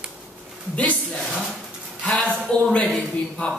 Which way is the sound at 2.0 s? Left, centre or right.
Left.